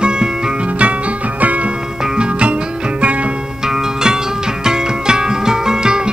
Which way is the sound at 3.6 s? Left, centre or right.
Right.